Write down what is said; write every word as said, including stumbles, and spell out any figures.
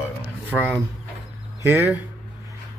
From here.